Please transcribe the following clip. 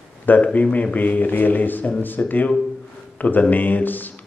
That we may be really sensitive to the needs.